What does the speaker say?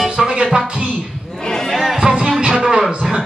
So we get a key for future doors.